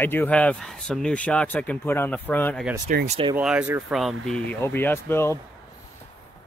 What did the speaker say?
I do have some new shocks I can put on the front. I got a steering stabilizer from the OBS build.